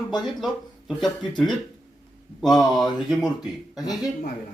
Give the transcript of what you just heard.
बघितलं तर त्या पितळीत ह्याची मूर्ती, कशाची? महावीर.